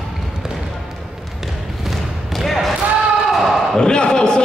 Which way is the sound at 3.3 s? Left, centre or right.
Centre.